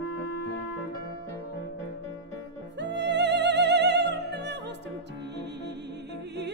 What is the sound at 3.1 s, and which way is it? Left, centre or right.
Music, right.